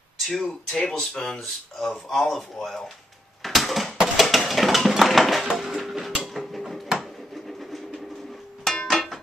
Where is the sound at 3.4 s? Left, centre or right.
Centre.